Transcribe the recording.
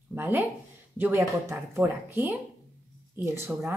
¿Vale? Yo voy a cortar por aquí y el sobrante.